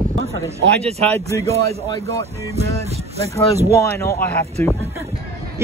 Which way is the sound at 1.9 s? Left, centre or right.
Centre.